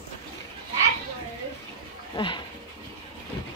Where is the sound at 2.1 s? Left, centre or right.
Centre.